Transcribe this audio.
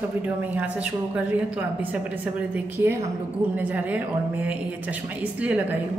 तो वीडियो मैं यहाँ से शुरू कर रही हूँ, तो आप भी सवेरे सवेरे देखिए। हम लोग घूमने जा रहे हैं और मैं ये चश्मा इसलिए लगाई हूँ।